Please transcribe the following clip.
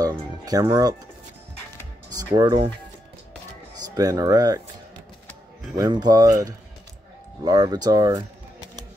Camerupt, Squirtle, Spinarak, Wimpod, Larvitar,